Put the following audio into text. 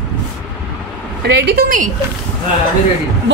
Ready তুমি? হ্যাঁ, আমি রেডি।